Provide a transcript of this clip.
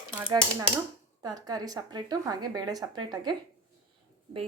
ಹಾಗಾಗಿ ನಾನು ತರಕಾರಿ ಸಪ್ರೇಟು ಹಾಗೆ ಬೇಳೆ ಸಪ್ರೇಟಾಗಿ.